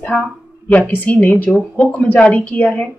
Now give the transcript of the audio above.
था या किसी ने जो हुक्म जारी किया है।